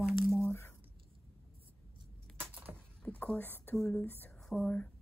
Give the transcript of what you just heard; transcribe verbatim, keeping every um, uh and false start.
One more because too loose for.